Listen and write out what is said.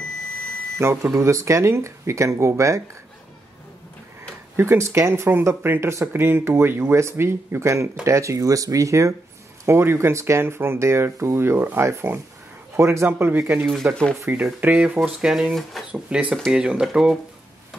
Now to do the scanning, we can go back. You can scan from the printer screen to a USB. You can attach a USB here, or you can scan from there to your iPhone. For example, we can use the top feeder tray for scanning. So place a page on the top.